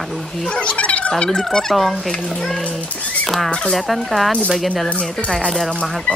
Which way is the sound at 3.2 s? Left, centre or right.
Centre.